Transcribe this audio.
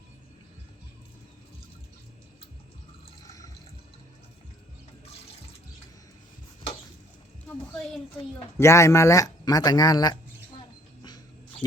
เฮาบ่เคยเห็นตัวอยู่ ยายมาแล้ว มาแต่งานแล้ว